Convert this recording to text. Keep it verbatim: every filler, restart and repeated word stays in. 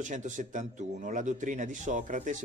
Centosettantuno, la dottrina di Socrate.